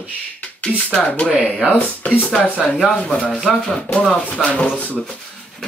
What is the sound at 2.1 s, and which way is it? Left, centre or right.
Speech, left.